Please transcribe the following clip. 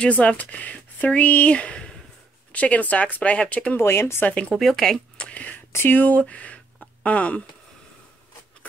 Just left 3 chicken stocks, but I have chicken bouillon, so I think we'll be okay. 2